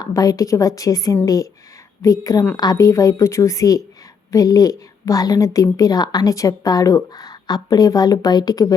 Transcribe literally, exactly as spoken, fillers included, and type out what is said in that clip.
బయటికి వచ్చేసింది. విక్రమ్ అభి వైపు చూసి వెళ్ళి వాళ్ళను దింపిరా అని చెప్పాడు. అప్పుడే వాళ్ళు బయటికి.